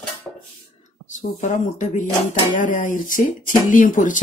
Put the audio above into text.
சூப்பராக முட்டை பிரியாணி தயார் ஆயிருச்சு. சில்லியும் பொரிச்சு.